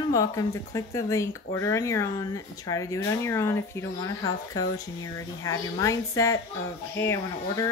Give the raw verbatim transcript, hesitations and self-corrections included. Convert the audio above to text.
Welcome to click the link, order on your own, try to do it on your own if you don't want a health coach and you already have your mindset of, hey, I want to order.